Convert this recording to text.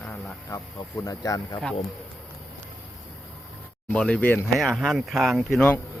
น่ารักครับ ขอบคุณอาจารย์ครับผม บริเวณให้อาหารคางพี่น้อง